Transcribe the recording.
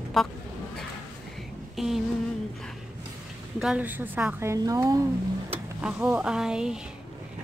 Pack. And regalo siya sa akin nung ako ay